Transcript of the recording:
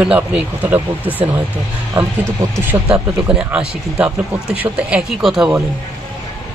আপনি এই কথাটা বলতেছেন হয়তো। আমি কিন্তু প্রত্যেক সপ্তাহে আপনার দোকানে আসি, কিন্তু আপনি প্রত্যেক সপ্তাহে একই কথা বলেন।